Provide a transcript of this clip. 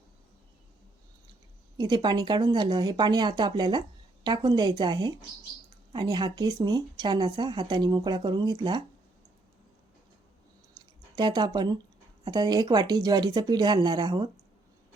इथे पाणी काढून झालं. हे पाणी आता आपल्याला टाकून द्यायचं आहे. आणि हा किस मी छान असा हाताने मोकळा करून घेतला. त्यात आपण आता एक वाटी ज्वारीचं पीठ घालणार आहोत.